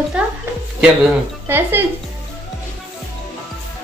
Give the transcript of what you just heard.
क्या बताऊं? ऐसे।